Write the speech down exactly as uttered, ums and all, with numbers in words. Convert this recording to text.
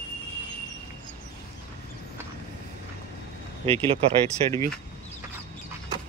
Vehicle యొక్క right side view.